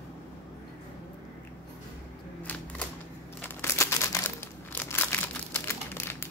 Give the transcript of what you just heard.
(no speech)